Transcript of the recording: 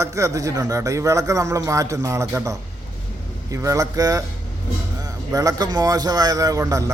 വിളക്ക് കത്തിച്ചിട്ടുണ്ട് കേട്ടോ. ഈ വിളക്ക് നമ്മൾ മാറ്റും നാളെ കേട്ടോ. ഈ വിളക്ക് മോശമായത് കൊണ്ടല്ല.